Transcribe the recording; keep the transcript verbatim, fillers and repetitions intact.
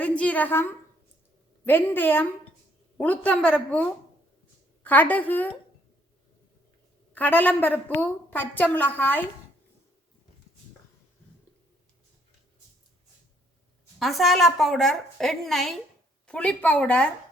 பெருஞ்சீரகம், வெந்தயம், உளுத்தம்பருப்பு, கடுகு, கடலம்பருப்பு, பச்சை மிளகாய், மசாலா பவுடர், எண்ணெய், புளி பவுடர்.